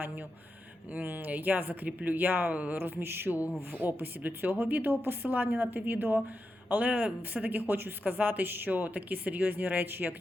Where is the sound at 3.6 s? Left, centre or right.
Right.